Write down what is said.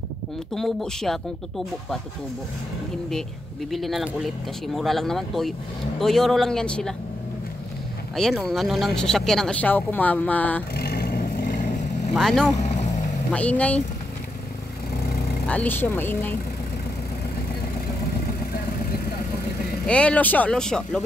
Kung tumubo siya, kung tutubo pa, tutubo. Kung hindi, bibili na lang ulit kasi mura lang naman. 2 euro lang yan sila. Ayan, oh, ano ng sasakyan ng asawa ko, maingay. Alis siya, maingay. Eh, lo so, lo so. Lo.